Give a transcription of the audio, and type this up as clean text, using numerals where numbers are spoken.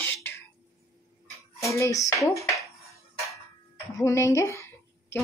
पहले इसको भूनेंगे।